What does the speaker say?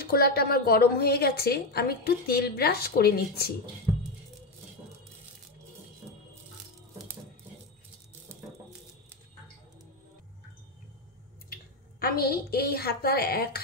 খোলাটা আমার গরম হয়ে গেছে, আমি একটু তেল ব্রাশ করে নিচ্ছি। আমি এই হাতার এক